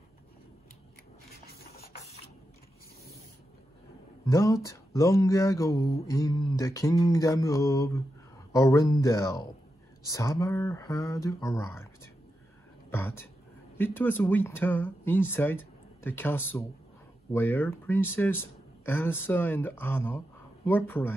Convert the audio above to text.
Not long ago in the kingdom of Arendelle, summer had arrived, but it was winter inside the castle where Princess Elsa and Anna were playing.